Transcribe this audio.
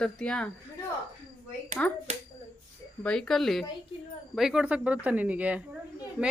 ತರ್ತೀಯಾ? ಹಾಂ, ಬೈಕಲ್ಲಿ ಬೈಕ್ ಓಡ್ಸಕ್ಕೆ ಬರುತ್ತಾ ನಿನಗೆ?